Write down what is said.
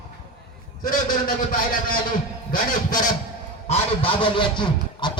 सुरेख गोलंदाजी पाहायला मिळाली गणेश परब आणि बाबल याची. आता.